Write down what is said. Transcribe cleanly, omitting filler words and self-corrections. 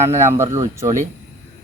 നമ്പറിൽ വിളിച്ചോളി.